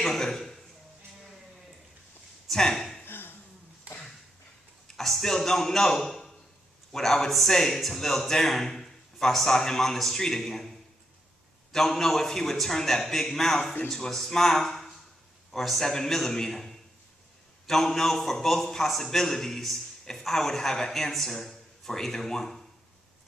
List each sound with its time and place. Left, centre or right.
0.0 s a man's voice: centre
2.4 s speech: centre
3.1 s a sound: left
4.8 s a man's voice: centre